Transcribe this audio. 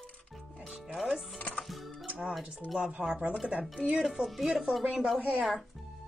There she goes. Oh, I just love Harper. Look at that beautiful, beautiful rainbow hair.